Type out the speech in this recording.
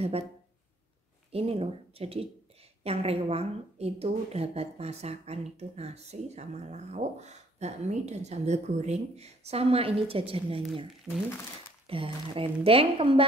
Dapat ini loh, jadi yang rewang itu dapat masakan itu nasi sama lauk, bakmi dan sambal goreng, sama ini jajanannya. Ini ada rendeng kembang.